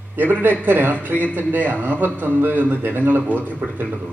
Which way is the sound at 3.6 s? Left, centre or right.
Right.